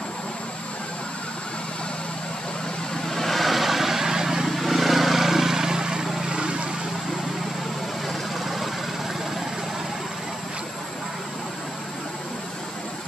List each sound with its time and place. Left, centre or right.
3.1 s vehicle: centre
4.6 s vehicle: centre; by 6.6 s right